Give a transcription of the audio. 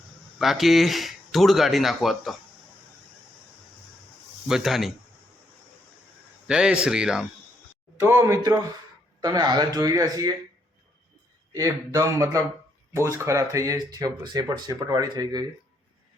બાકી ધૂળ કાઢી નાખો આજ તો બધાની. જય શ્રી રામ. તો મિત્રો, તમે હાલત જોઈ રહ્યા છીએ, એકદમ મતલબ બહુ જ ખરાબ થઈ ગઈ છે, સેપટ સેપટવાળી થઈ ગઈ છે.